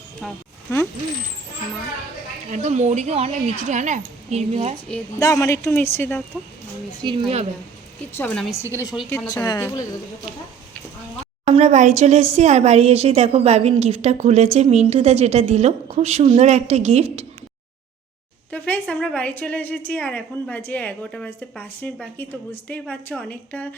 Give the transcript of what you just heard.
হুম। একদম মৌরিকে অনেক মিচড়ি হয় না, কিরমি হয়। দাও আমার একটু মিষ্টি দাও তো। কিরমি হবে। কিচ্ছু হবে না, মিষ্টি খেলে শরীর ঠান্ডা থাকে। কিচ্ছু, হ্যাঁ। কে বলেছে তোকে কথা? আমরা বাড়ি চলে এসেছি, আর বাড়ি এসেই দেখো বাবিন গিফটটা খুলেছে, মিন্টুদা যেটা দিল, খুব সুন্দর একটা গিফট। তো ফ্রেন্ডস, আমরা বাড়ি চলে এসেছি, আর এখন বাজে 11টা বাজতে 5 মিনিট বাকি। তো বুঝতেই পারছো অনেকটা।